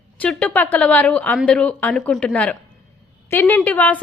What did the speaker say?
చుట్టుపక్కల వారు అందరూ అనుకుంటున్నారు. తిన్నింటి వాసు.